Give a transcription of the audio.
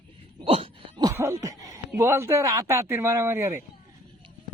বল তো হাতে হাতির মারামারি আরে।